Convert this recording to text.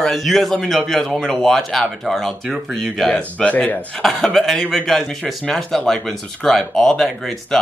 All right, you guys let me know if you guys want me to watch Avatar, and I'll do it for you guys. Yes, say yes. But anyway, guys, make sure to smash that like button, subscribe, all that great stuff.